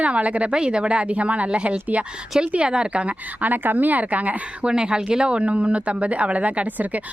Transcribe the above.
நான் வளர்க்குறப்ப இதை விட அதிகமாக நல்லா ஹெல்த்தியாக தான் இருக்காங்க. ஆனால் கம்மியாக இருக்காங்க. 1.25 கிலோ 1 350 அவ்வளோதான் கிடச்சிருக்கு.